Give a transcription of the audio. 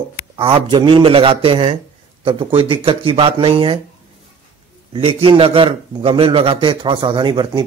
आप जमीन में लगाते हैं तब तो कोई दिक्कत की बात नहीं है, लेकिन अगर गमले में लगाते हैं थोड़ा सावधानी बरतनी।